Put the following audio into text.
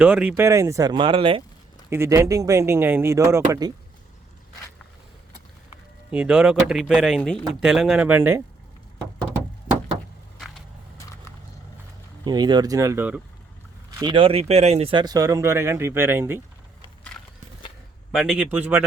Door repair అయింది sir, మారలే. ఇది denting painting అయింది. ఈ డోర్ ఒకటి రిపేర్ అయింది. ఇది తెలంగాణ బండే. ఇది ఒరిజినల్ డోరు. ఈ డోర్ రిపేర్ అయింది సార్, షోరూమ్ డోరే కానీ రిపేర్ అయింది. బండికి పుష్ బటన్.